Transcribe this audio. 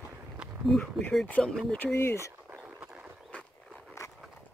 Ooh, we heard something in the trees.